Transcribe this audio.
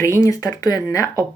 Україні стартує.